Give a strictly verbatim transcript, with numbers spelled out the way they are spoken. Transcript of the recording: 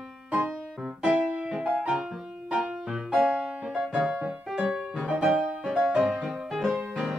(no speech)